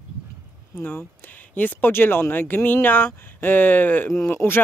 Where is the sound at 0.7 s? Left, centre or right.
Left.